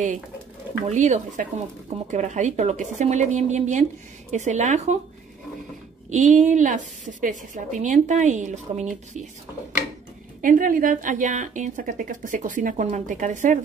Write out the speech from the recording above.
Molido, está como quebrajadito. Lo que sí se muele bien, bien, bien es el ajo y las especias, la pimienta y los cominitos y eso. En realidad allá en Zacatecas pues se cocina con manteca de cerdo.